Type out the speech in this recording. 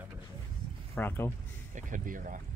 Rocco. It could be a rock.